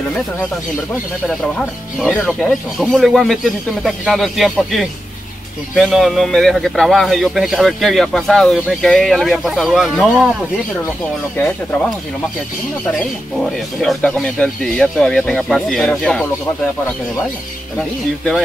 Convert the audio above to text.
Le meto, no sea tan sinvergüenza, métale a trabajar. No. Mire lo que ha hecho. ¿Cómo le voy a meter si usted me está quitando el tiempo aquí? Usted no me deja que trabaje. Yo pensé que a ver qué había pasado. Yo pensé que a ella le había pasado algo. No, pues sí, pero lo que ha hecho el trabajo, si lo más que ha hecho es una tarea. Oye, pero ahorita comienza el día, todavía tenga paciencia. Pero es poco lo que falta ya para que se vaya. El día. Si usted va.